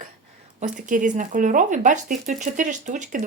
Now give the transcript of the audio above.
Ось такі різнокольорові. Бачите, їх тут 4 штучки.